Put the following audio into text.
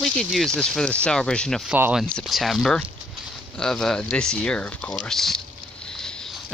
We could use this for the celebration of fall in September of this year, of course.